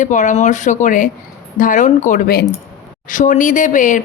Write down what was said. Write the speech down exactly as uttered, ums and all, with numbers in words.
পরামর্শ করে ধারণ করবেন। শনিদেবের।